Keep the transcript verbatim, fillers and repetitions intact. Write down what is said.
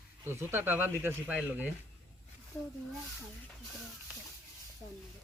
তো জুতাটা বাদ দিতেছি পায়ের লগে।